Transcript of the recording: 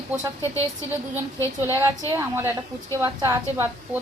প্রসাদ খেতে এসেছিলো, দুজন খেয়ে চলে গেছে। আমার একটা পুচকে বাচ্চা আছে।